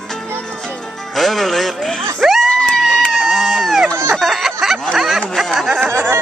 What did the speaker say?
Her lips. I want.